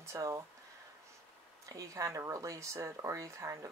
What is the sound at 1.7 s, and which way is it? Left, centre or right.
Speech, right.